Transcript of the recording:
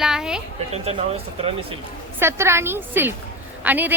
आहे. पॅटर्नचं नाव आहे सतरानी silk. सतराणी silk आणि.